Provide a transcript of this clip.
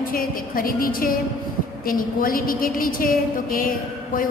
છે તે ખરીદી છે, તેની ક્વોલિટી કેટલી છે, તો કે કોઈ.